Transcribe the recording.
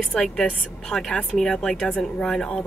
Like this podcast meetup like doesn't run all the